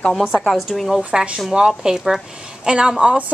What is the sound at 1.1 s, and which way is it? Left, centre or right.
Speech, right.